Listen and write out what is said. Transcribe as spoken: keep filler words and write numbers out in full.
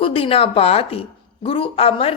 کو دناں بعد ہی گرو امر۔